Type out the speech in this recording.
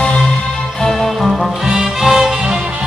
(no speech)